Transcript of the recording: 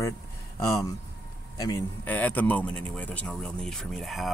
it. I mean, at the moment anyway, there's no real need for me to have.